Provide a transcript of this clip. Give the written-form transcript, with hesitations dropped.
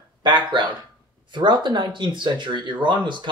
Background. Throughout the 19th century, Iran was